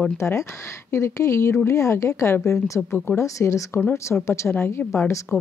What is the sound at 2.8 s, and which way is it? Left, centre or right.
Speech, left.